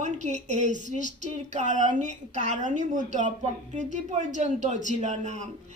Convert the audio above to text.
এমনকি এই সৃষ্টির কারণীভূত প্রকৃতি পর্যন্ত ছিল না।